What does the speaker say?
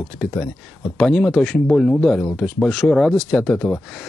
Питания. Вот по ним это очень больно ударило. То есть большой радости от этого.